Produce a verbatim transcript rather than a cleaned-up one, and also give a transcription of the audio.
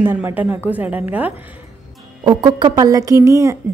అనమాట నాకు సడన్గా. ఒక్కొక్క పల్లకిని.